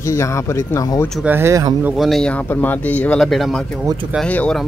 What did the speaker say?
यहाँ पर इतना हो चुका है, हम लोगों ने यहाँ पर मार दिया, ये वाला बेड़ा मार के हो चुका है। और हम